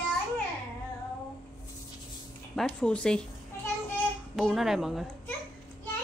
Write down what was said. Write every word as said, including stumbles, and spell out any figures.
Bát Fuji. Bu nó đây mọi người.